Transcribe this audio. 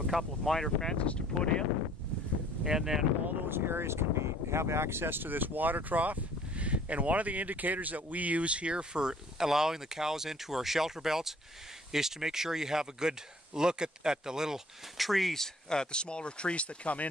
A couple of minor fences to put in, and then all those areas can have access to this water trough. And one of the indicators that we use here for allowing the cows into our shelterbelts is to make sure you have a good look at the little trees, the smaller trees that come in.